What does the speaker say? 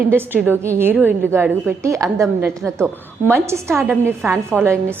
ఇండస్ట్రీలోకి హీరోయిన్లుగా అడుగుపెట్టి అందం, నటనతో మంచి స్టార్డమ్ని, ఫ్యాన్ ఫాలోయింగ్ని.